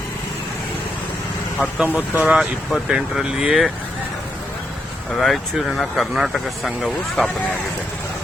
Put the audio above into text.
1928ರಲ್ಲಿಯೇ ರಾಯಚೂರಿನ ಕರ್ನಾಟಕ ಸಂಘವು ಸ್ಥಾಪನೆಯಾಗಿದೆ.